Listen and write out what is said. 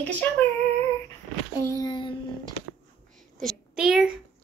Take a shower and this there.